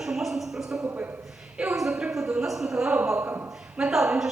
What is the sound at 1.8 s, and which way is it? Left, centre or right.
A woman's voice, centre.